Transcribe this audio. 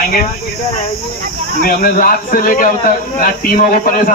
आएंगे नहीं, हमने रात से लेकर अब तक ना टीमों को परेशान।